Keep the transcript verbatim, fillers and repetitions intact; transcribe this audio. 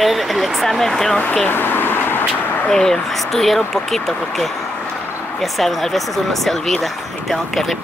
El examen tengo que eh, estudiar un poquito porque ya saben, a veces uno se olvida y tengo que